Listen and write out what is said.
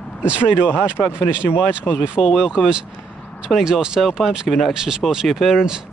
This three-door hatchback finished in white comes with four wheel covers, twin exhaust tailpipes giving that extra sporty appearance.